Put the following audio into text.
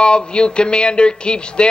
View Commander keeps that.